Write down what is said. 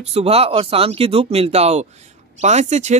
सुबह और शाम की धूप मिलता हो। 5 से 6।